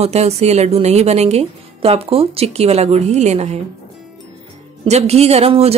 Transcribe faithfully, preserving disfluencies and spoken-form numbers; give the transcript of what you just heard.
होता है उससे ये लड्डू नहीं बनेंगे, तो आपको चिक्की वाला गुड़ ही लेना है। जब घी गर्म हो जाए।